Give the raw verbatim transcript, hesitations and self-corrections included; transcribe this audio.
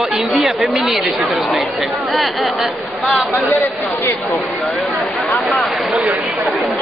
In via femminile si trasmette. Eh, eh, eh. Ma bandiera e fischietto.